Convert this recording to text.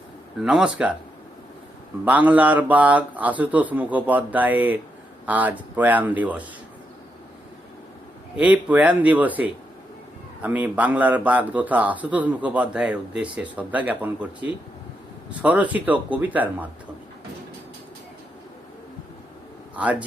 নমস্কার। বাংলার বাঘ আশুতোষ মুখোপাধ্যায়ের আজ প্রয়াণ দিবস। এই প্রয়াণ দিবসে আমি বাংলার বাঘ তথা আশুতোষ মুখোপাধ্যায়ের উদ্দেশ্যে শ্রদ্ধা জ্ঞাপন করছি স্বরচিত কবিতার মাধ্যমে। আজ।